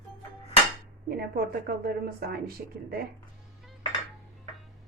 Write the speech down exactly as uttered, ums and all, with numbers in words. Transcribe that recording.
Yine portakallarımız da aynı şekilde.